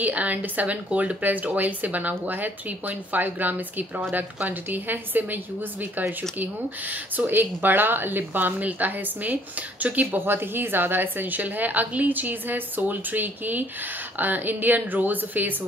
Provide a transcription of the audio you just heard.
And 7 cold pressed oil से बना हुआ है। 3.5 ग्राम इसकी प्रोडक्ट क्वांटिटी है। इसे मैं यूज़ भी कर चुकी हूँ। सो एक बड़ा लिप बाम मिलता है इसमें, जो कि बहुत ही ज़्यादा एसेंशियल है। अगली चीज़ है सोल ट्री की इंडियन रोज़ फेस।